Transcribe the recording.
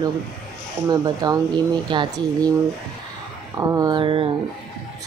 लोग को मैं बताऊंगी मैं क्या चीज़ ली हूँ। और।